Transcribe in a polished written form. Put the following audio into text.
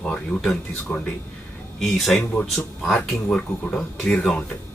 Are U turn తీసుకోండి. ఈ sign boards parking వరకు కూడా క్లియర్గా ఉంటాయి.